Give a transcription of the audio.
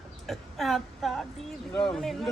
அத்தாடி, இதுக்கு மேல என்ன?